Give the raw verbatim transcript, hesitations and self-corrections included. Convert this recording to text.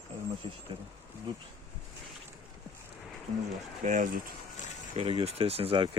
Elma çeşitleri. Dut. Dutumuz var. Beyaz dut. Şöyle gösterirsiniz arkadaşlar.